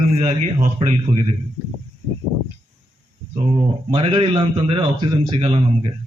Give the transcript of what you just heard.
ಆಕ್ಸಿಜನ್ಗಾಗಿ ಹಾಸ್ಪಿಟಲ್ಗೆ ಹೋಗಿದ್ದೀವಿ. ಸೊ ಮರಗಳಿಲ್ಲ ಅಂತಂದ್ರೆ ಆಕ್ಸಿಜನ್ ಸಿಗಲ್ಲ ನಮಗೆ.